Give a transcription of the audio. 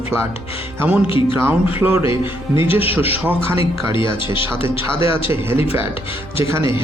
Flat, এমনকি ground ফ্লোরে নিজস্ব শখানেক গাড়ি আছে, সাথে ছাদে আছে হেলিপ্যাড, যেখানে।